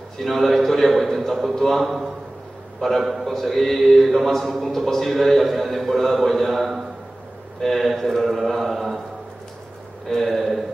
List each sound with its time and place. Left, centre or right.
0.2 s a man's voice: centre
10.0 s a man's voice: centre